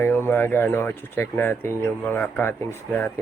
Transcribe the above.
Ngayong umaga, ano, check natin yung mga cuttings natin.